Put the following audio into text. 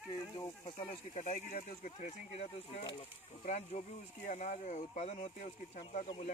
जो फसल है उसकी कटाई की जाती है, उसकी थ्रेसिंग की जाती है, उसके उपरांत जो भी उसकी अनाज उत्पादन होती है उसकी क्षमता का मूल्यांकन।